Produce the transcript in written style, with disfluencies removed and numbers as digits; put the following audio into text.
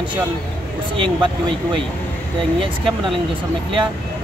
Pension u sying bad kiwei kiwei. Te ngi ngeit skhem na liang jong sorkar Meghalaya.